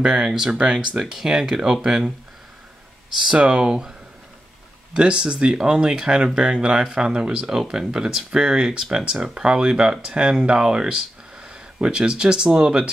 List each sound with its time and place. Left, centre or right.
0.0 s speech: centre
3.3 s speech: centre
4.9 s speech: centre